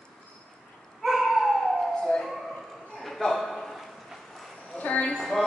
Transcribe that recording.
Stay. Go. Turn.